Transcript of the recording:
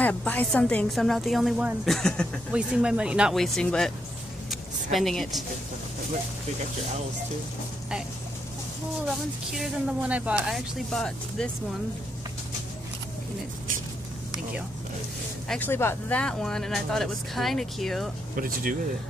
I buy something so I'm not the only one wasting my money. Not wasting, but spending it. Look, they got your owls too. Oh, that one's cuter than the one I bought. I actually bought this one. Thank you. I actually bought that one and I thought it was kind of cute. What did you do with it?